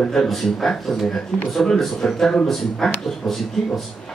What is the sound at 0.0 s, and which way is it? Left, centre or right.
A man's voice, centre.